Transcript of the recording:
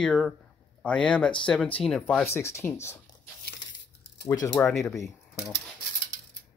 Here I am at 17 and 5/16, which is where I need to be. So.